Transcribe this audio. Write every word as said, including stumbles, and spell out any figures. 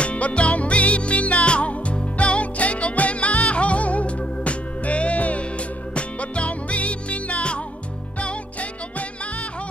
But don't leave me now. Don't take away my hope. Hey, but don't leave me now. Don't take away my hope.